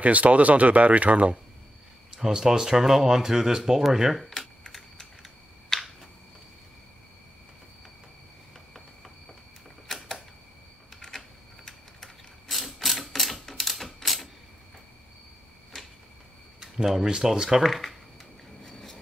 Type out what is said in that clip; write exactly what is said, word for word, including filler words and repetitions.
I can install this onto the battery terminal. I'll install this terminal onto this bolt right here. Now reinstall this cover.